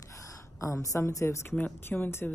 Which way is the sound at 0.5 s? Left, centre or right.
Left.